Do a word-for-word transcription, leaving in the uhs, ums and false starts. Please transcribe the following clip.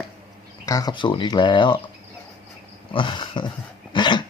เก้ากับศูนย์อีกแล้ว